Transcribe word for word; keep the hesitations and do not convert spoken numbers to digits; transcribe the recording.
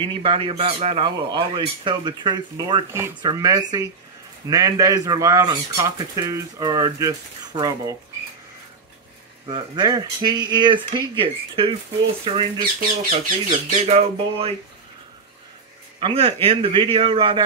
Anybody about that. I will always tell the truth. Lorikeets are messy, Nandays are loud, and cockatoos are just trouble. But there he is. He gets two full syringes full because he's a big old boy. I'm going to end the video right.